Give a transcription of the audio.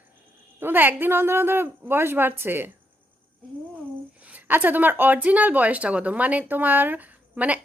তোমার তো একদিন অন্তর অন্তর বয়স বাড়ছে। আচ্ছা, তোমার অরিজিনাল বয়সটা কত? মানে তোমার মানে।